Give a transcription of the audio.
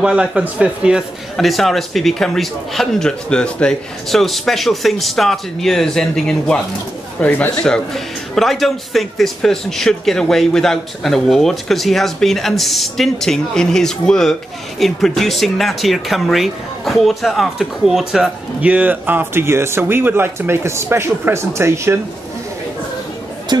Wildlife Fund's 50th and it's RSPB Cymru's 100th birthday. So special things started in years ending in one. Very much so. But I don't think this person should get away without an award, because he has been unstinting in his work in producing Natur Cymru quarter after quarter, year after year. So we would like to make a special presentation to